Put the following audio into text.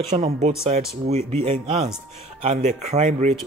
On both sides will be enhanced and the crime rate